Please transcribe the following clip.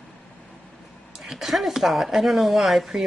I kind of thought, I don't know why,